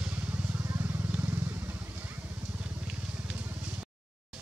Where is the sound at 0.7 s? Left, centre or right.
Right.